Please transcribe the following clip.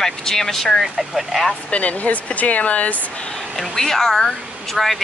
My pajama shirt, I put Aspen in his pajamas, and we are driving.